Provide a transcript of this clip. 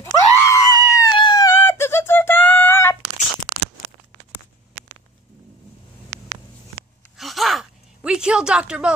Ha ha! We killed Dr. Mo.